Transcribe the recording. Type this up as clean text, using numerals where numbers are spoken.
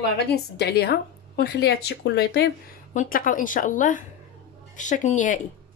غادي نسد عليها ونخلي هادشي كله يطيب، ونتلاقاو ان شاء الله في الشكل النهائي.